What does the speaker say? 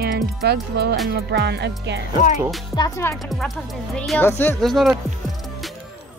And Bugs, Lola, and LeBron again. That's cool. That's not gonna wrap up this video. That's it. There's not a.